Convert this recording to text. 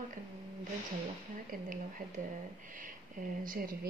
كنبغي نتهلا فيها كندير لها واحد جيرفي.